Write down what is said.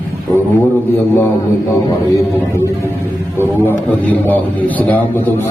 Urwa റളിയല്ലാഹു അൻഹു പറയുന്നുണ്ട്, ഉർവ റളിയല്ലാഹു അൻഹു ഇസ്ലാം മതം.